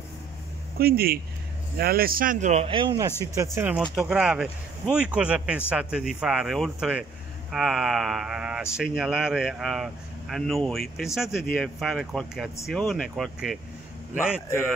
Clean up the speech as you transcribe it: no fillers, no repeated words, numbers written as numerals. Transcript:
Quindi Alessandro, è una situazione molto grave. Voi cosa pensate di fare oltre a segnalare a noi? Pensate di fare qualche azione, qualche lettera?